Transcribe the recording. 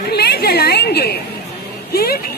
में जलाएंगे। ईट।